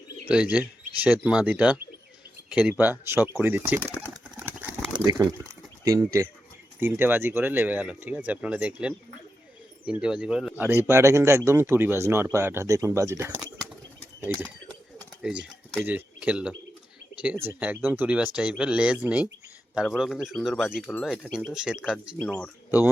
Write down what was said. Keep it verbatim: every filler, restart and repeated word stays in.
তো এই যে শ্বেত মাদিটা খেরিপা শখ করে দিচ্ছি। দেখুন তিনটে তিনটে বাজি করে লেবে গেল, ঠিক আছে, আপনারা দেখলেন তিনটে বাজি করে। আর এই পায়াটা কিন্তু একদম তুড়িবাজ নর পায়াটা, দেখুন বাজিটা, এই যে এই যে এই যে খেললো, ঠিক আছে, একদম তুড়িবাজ টাইপের, লেজ নেই, তারপরেও কিন্তু সুন্দর বাজি করলো। এটা কিন্তু শ্বেত কাগজি নর। তো।